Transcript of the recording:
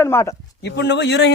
అనమాట. ఇప్పుడు నువ్వు హీరోయిన్.